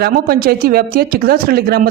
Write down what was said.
ಗ್ರಾಮ ಪಂಚಾಯಿತಿ ವ್ಯಾಪ್ತಿಯ ಚಿಕ್ಕದಾಸರಹಳ್ಳಿ ಗ್ರಾಮದ.